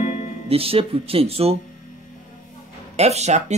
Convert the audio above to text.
The shape will change. So F sharp,